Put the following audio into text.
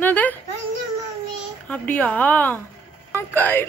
என்னது? அப்படியா?